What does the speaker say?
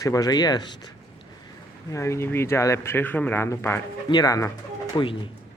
Chyba że jest. Ja jej nie widzę, ale przyszłem rano, nie rano, później.